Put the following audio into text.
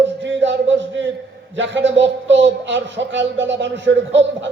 মসজিদ আর মসজিদ, যেখানে মক্তব আর সকালবেলা মানুষের ঘুম।